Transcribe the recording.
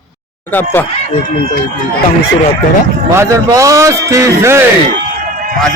आप्पा. एक मिनिट, एक मिनिट. सांगून सुरुवात करा. माझं बॉस की जय.